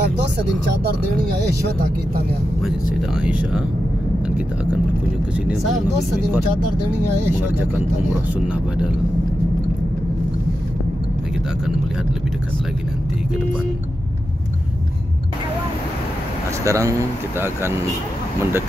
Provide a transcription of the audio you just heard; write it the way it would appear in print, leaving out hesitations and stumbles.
Masjid Sayyidah Aisyah, dan kita akan berkunjung ke sini untuk mengambil miqat, mengerjakan umrah sunnah badal. Dan kita akan melihat lebih dekat lagi nanti ke depan. Nah, sekarang kita akan mendekat.